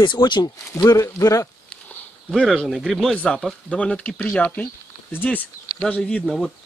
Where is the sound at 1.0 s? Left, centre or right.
Left.